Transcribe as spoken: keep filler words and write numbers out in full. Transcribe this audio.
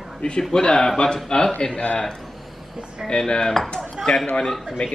You should put a bunch of ớt and uh, and um, chanh on it to make.